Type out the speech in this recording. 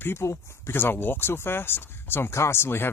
People because I walk so fast, so I'm constantly having